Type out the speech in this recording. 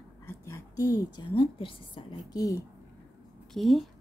Hati-hati, jangan tersesat lagi. Okey.